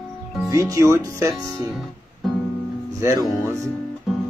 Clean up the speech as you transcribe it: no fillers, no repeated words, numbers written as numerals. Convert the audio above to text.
2875 011.